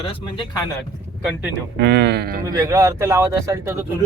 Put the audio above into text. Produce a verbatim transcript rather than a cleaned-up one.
चरस म्हणजे खाणं कंटिन्यू. तुम्ही वेगळा अर्थ लावत असाल तर तो.